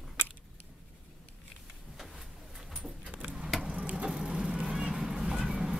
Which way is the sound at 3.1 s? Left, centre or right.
Right.